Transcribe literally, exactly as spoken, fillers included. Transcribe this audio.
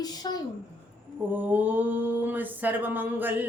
Biswayan. Om Sarvamangala.